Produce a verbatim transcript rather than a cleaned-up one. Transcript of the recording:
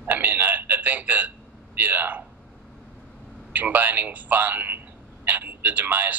I mean, I, I think that, you know, combining fun and the demise